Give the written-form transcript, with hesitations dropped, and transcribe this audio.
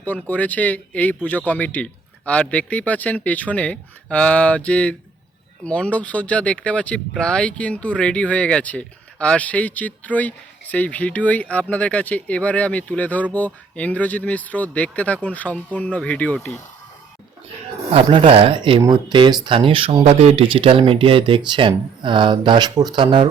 করেছে এই পুজো কমিটি। আর দেখতেই পাচ্ছেন পেছনে যে মণ্ডপ সজ্জা দেখতে পাচ্ছি প্রায় কিন্তু রেডি হয়ে গেছে। আর সেই চিত্রই, সেই ভিডিওই আপনাদের কাছে এবারে আমি তুলে ধরবো। ইন্দ্রজিৎ মিশ্র, দেখতে থাকুন সম্পূর্ণ ভিডিওটি। আপনারা এই মুহূর্তে স্থানীয় সংবাদে ডিজিটাল মিডিয়ায় দেখছেন দাসপুর থানার।